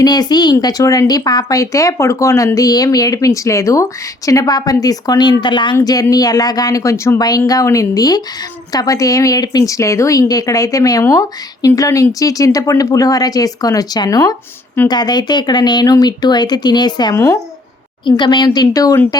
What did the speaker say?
తినేసి ఇంకా చూడండి పాప అయితే పడుకోనుంది, ఏం ఏడిపించలేదు. చిన్న పాపని తీసుకొని ఇంత లాంగ్ జర్నీ ఎలాగా అని కొంచెం భయంగా ఉనింది, కాకపోతే ఏం ఏడిపించలేదు. ఇంకా ఇక్కడైతే మేము ఇంట్లో నుంచి చింతపండు పులిహోర చేసుకొని వచ్చాను. ఇంకా అదైతే ఇక్కడ నేను మిట్టు అయితే తినేసాము. ఇంకా మేము తింటూ ఉంటే.